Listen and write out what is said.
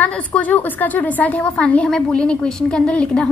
उसका जो रिजल्ट है वो फाइनली हमें बुलियन इक्वेशन के अंदर लिखना।